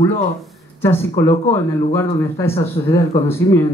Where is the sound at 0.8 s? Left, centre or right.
Centre.